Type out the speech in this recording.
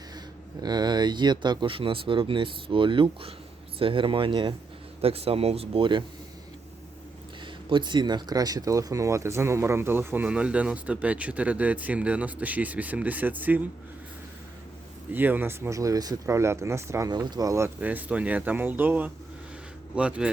Є також у нас виробництво Люк, це Германія, так само в зборі. По цінах краще телефонувати за номером телефону 095 497 96 87. Є у нас можливість відправляти на страни Литва, Латвія, Естонія та Молдова. Латвія.